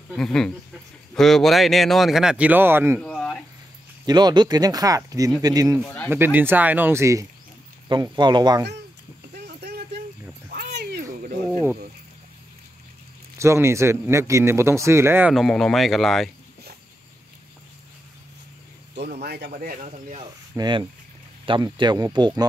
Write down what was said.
เผลอบ่ได้แน่นอน ขนาดจิล้ออัน โอ้ย จิล้อดุดก็ยังขาด ดินเป็นดิน มันเป็นดินทรายเนาะลุงศรี ต้องเฝ้าระวัง โอ้ ช่วงนี้ซื้อแนวกินเนี่ยบ่ต้องซื้อแล้ว หน่อหมอกหน่อไม้ก็หลาย ต้มหน่อไม้จ้ำปลาแดกเนาะทางเดียว แม่น จ้ำแจ่วหัวโปกเนาะ